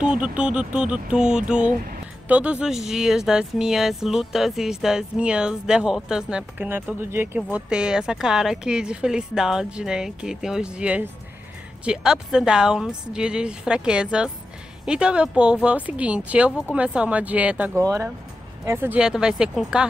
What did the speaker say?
Tudo, tudo, tudo, tudo. Todos os dias das minhas lutas e das minhas derrotas, né? Porque não é todo dia que eu vou ter essa cara aqui de felicidade, né? Que tem os dias de ups and downs, dias de fraquezas. Então, meu povo, é o seguinte, eu vou começar uma dieta agora. Essa dieta vai ser com